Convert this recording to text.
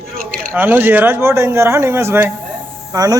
આનું ઝેર જ બહુ ડેન્જર હા નિમેશભાઈ, આનું.